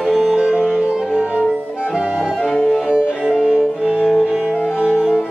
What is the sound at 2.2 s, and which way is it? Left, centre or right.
Accordion, centre.